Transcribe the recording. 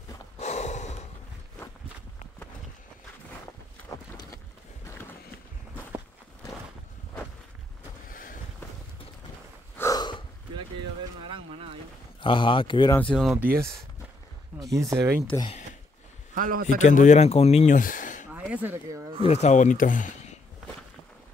Hubiera querido ver una gran manada yo. Ajá, que hubieran sido unos 10, 15, 20. Y que anduvieran con niños. Ah, ese era que Hubiera estado bonito.